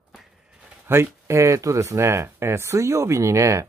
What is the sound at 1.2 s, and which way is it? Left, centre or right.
Speech, right.